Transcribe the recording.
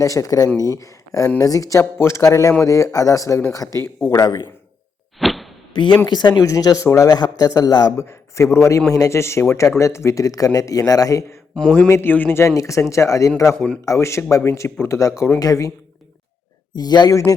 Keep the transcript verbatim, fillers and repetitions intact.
शेतकऱ्यांनी नजीकच्या पोस्ट कार्यालयामध्ये आधार संलग्न खाते उघडावे. पी एम किसान योजनेच्या सोळाव्या हप्त्याचा लाभ फेब्रुवारी महिन्याच्या शेवटच्या आठवड्यात वितरित करण्यात येणार आहे. मोहिमेत योजनेच्या निकषांच्या अधीन राहून आवश्यक बाबींची पूर्तता करून घ्यावी. या योजनेत.